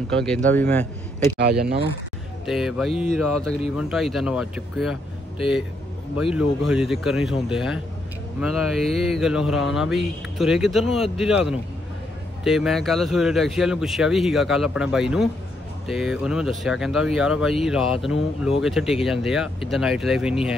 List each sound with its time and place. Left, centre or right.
0.1 s speech: centre
1.4 s speech: right
2.4 s speech: centre
6.3 s speech: centre